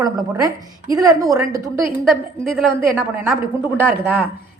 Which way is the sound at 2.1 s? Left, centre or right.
Centre.